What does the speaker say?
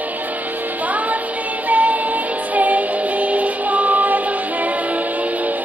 But they may take me by the hand.